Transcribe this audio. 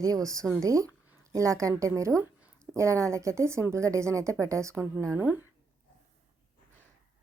వస్తుంది. ఇలా కంటే మీరు ఇలా నా దగ్గర సింపుల్గా డిజైన్ అయితే పెట్టేసుకుంటున్నాను.